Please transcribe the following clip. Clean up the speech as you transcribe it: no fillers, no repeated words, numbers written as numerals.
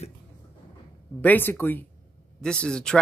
Basically, this is a